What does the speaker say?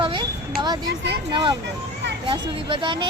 હવે નવા દિવસે નવા બ્લોગ, ત્યાં સુધી બધાને.